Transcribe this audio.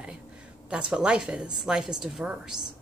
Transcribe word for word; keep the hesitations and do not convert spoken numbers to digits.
That's what life is. Life is diverse.